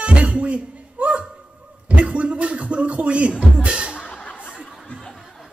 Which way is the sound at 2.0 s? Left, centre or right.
Right.